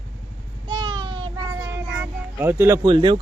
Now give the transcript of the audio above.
भाऊ, तुला फुल देऊ?